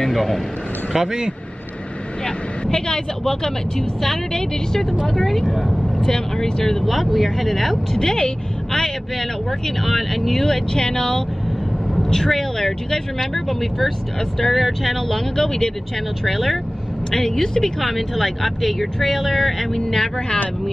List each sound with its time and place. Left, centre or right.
0.0 s a man's voice: centre
0.9 s speech: right
2.2 s speech: left; by 5.8 s centre
5.8 s speech: centre
7.7 s a woman's voice: centre
9.8 s speech: centre
10.4 s speech: centre
16.3 s speech: centre
17.1 s speech: centre